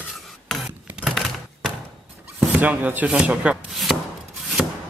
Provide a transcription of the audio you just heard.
姜给它切成小片。